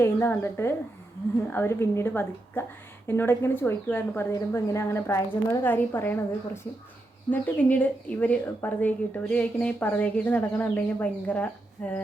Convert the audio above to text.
ചെയ്യുന്ന കണ്ടിട്ട് അവർ പിന്നീട് പതുക്കെ എന്നോടൊക്കെ ഇങ്ങനെ ചോദിക്കുമായിരുന്നു, പർദ്ദ ഇടുമ്പോൾ ഇങ്ങനെ അങ്ങനെ പ്രായം ചെന്നവരുടെ കാര്യം പറയണത് കുറച്ച്. എന്നിട്ട് പിന്നീട് ഇവർ പർദ്ദയൊക്കെ ഇട്ട്, ഇവർ ചോദിക്കണേ പർദ്ദയൊക്കെ ഇട്ട് നടക്കണ കണ്ടു കഴിഞ്ഞാൽ ഭയങ്കര.